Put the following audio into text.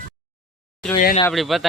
મિત્રો, એને આપણી પતંગ.